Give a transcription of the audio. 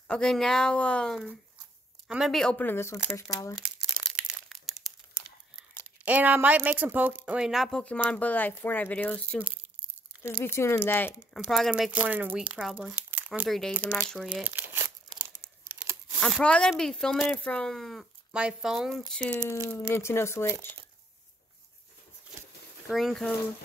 Okay, now, I'm going to be opening this one first, probably. And I might make some wait, not Pokemon, but like Fortnite videos too. Just be tuning that. I'm probably going to make one in a week, probably. Or in 3 days, I'm not sure yet. I'm probably going to be filming it from my phone to Nintendo Switch. Green code.